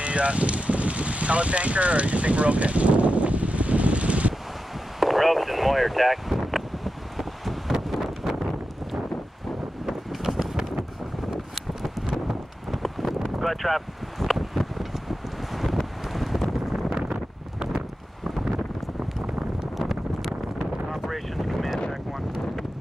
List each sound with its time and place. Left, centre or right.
0.0 s a sound: right
5.0 s wind: centre
7.9 s wind noise: centre
9.8 s wind noise: centre
11.2 s vehicle: centre
12.3 s wind: centre
20.5 s wind noise: centre